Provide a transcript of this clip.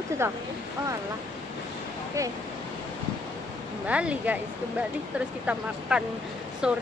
Itu toh. Oh alah. Oke. Kembali guys, kembali terus kita makan sore.